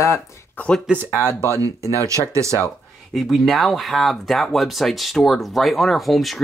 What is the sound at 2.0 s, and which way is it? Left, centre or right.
Speech, right.